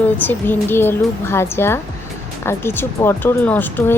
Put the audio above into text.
রয়েছে ভেন্ডি আলু ভাজা, আর কিছু পটল নষ্ট হয়ে।